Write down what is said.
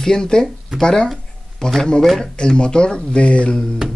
Suficiente para poder mover el motor del